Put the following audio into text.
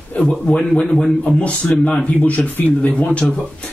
When a Muslim land, people should feel that they want to.